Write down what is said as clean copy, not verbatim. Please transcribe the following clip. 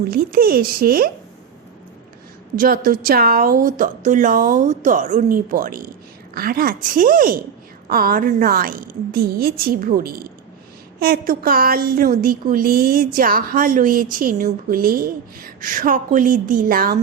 মূলেতে এসে যত চাও তত লও তরণী পরে, আর আছে আর নাই দিয়েছি ভরে। এতকাল নদীকূলে যাহা লয়েছিনু ভুলে, সকলই দিলাম।